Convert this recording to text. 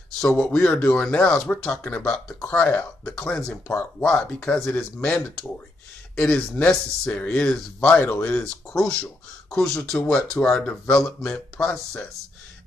So what we are doing now is we're talking about the cry out, the cleansing part. Why? Because it is mandatory. It is necessary. It is vital. It is crucial. Crucial to what? To our development process.